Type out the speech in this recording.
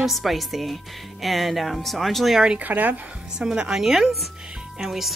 Spicy. And so Enjolie already cut up some of the onions, and we